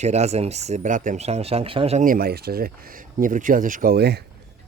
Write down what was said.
Razem z bratem Szanszang. Szanszang nie ma jeszcze, że nie wróciła ze szkoły.